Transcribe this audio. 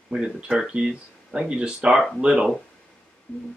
We did the turkeys. I think you just start little.